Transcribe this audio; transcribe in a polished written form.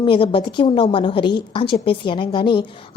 మీద బతికి ఉన్నావు మనోహరి అని చెప్పేసి అనగానే.